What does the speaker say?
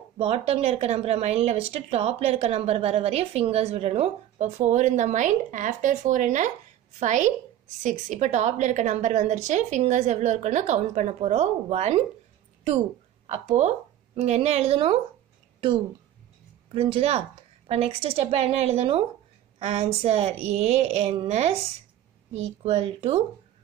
பாட்டமில் இருக்க நம்பரை மைண்டில் வச்சுட்டு டாப்பில் இருக்க நம்பர் வர வரையும் ஃபிங்கர்ஸ் விடணும். இப்போ 4 இந்த மைண்ட், ஆஃப்டர் 4 என்ன? 5, 6. இப்போ டாப்பில் இருக்க நம்பர் வந்துருச்சு. ஃபிங்கர்ஸ் எவ்வளோ இருக்குன்னு கவுண்ட் பண்ண போகிறோம். 1, 2. அப்போது நீங்கள் என்ன எழுதணும்? 2. புரிஞ்சுதா? இப்போ நெக்ஸ்ட் ஸ்டெப்பாக என்ன எழுதணும்? Answer ANS equal to.